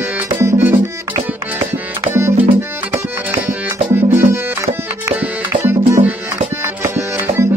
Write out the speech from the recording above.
(no speech)